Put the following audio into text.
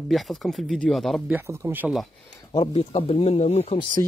ربي يحفظكم في الفيديو هذا، ربي يحفظكم ان شاء الله، وربي يتقبل منا ومنكم.